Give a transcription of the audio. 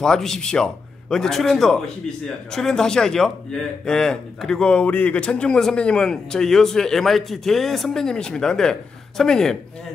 도와주십시오. 언제 출연도 힘 있어야죠. 출연도 하셔야죠. 예. 예. 감사합니다. 그리고 우리 그 천중근 선배님은 저희 여수의 MIT 대선배님이십니다. 근데 선배님.